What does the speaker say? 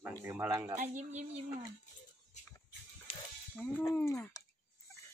นั่งเติมพลังครับ อ่ะยิ้มยิ้มยิ้มก่อน